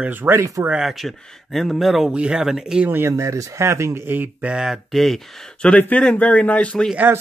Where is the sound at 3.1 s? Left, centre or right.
Right.